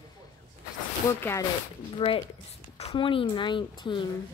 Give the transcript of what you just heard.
Look at it. Red 2019.